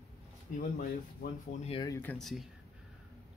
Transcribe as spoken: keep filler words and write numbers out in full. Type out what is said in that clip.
Even my one phone here, you can see.